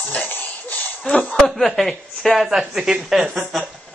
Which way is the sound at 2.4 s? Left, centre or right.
Centre.